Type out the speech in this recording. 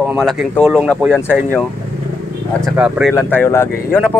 Malaking tulong na po yan sa inyo. At saka pray lang tayo lagi. Yun na po.